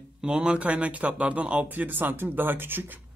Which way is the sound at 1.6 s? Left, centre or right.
Right.